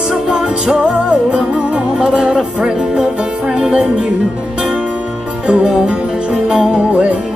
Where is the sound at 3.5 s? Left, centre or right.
Right.